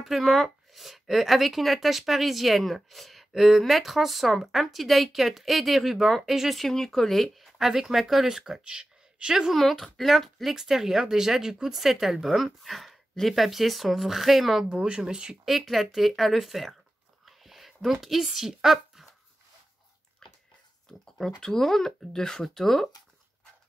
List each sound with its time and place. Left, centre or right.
0.0 s a woman's voice: centre
6.7 s speech: centre
7.5 s speech: centre
9.5 s a woman's voice: centre
14.8 s speech: right
15.4 s a woman's voice: centre
17.4 s a sound: centre
18.0 s a woman's voice: centre
21.4 s speech: centre